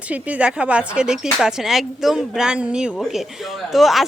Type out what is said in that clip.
Three piece দেখাবো আজকে, দেখতেই পাচ্ছেন একদম ব্র্যান্ড নিউ। ওকে, তো।